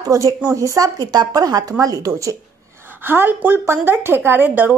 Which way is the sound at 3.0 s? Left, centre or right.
Right.